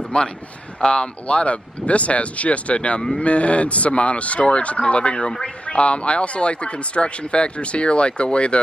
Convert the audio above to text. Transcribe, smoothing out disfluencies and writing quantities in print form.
The money. A lot of this has just an immense amount of storage in the living room. I also like the construction factors here, like the way